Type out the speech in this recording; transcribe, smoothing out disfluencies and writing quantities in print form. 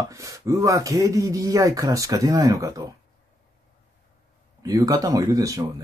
うわ、KDDI からしか出ないのかという方もいるでしょうね。